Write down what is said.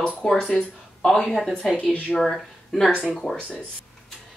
Those courses. All you have to take is your nursing courses.